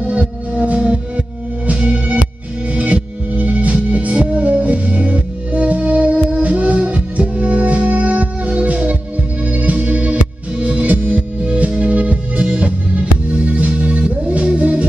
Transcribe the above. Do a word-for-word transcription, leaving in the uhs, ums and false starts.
It's melody can never die. Lady.